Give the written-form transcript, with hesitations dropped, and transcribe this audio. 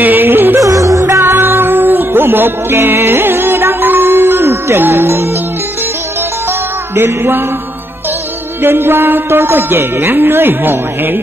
Chuyện thương đau của một kẻ đăng trình. Đêm qua tôi có về ngang nơi hò hẹn.